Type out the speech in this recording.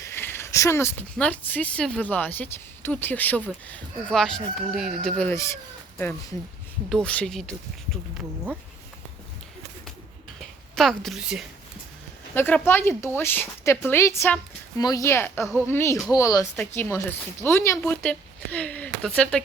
Що у нас тут? Нарциси вилазять. Тут, якщо ви уважні були і дивились довше відео, то тут було. Так, друзі. Накрапає дощ, теплиця, мій голос такий може світлуння бути. То це.